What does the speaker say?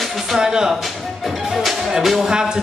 To sign up, and we don't have to.